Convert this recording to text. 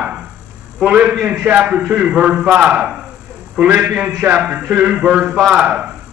Philippians chapter 2, verse 5. Philippians chapter 2, verse 5.